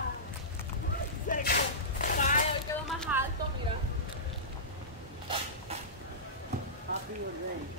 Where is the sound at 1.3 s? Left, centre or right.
Left.